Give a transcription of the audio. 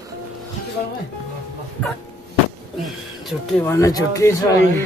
छुट्टी भने छुट्टी छ।